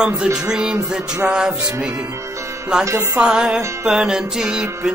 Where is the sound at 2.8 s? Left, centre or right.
Right.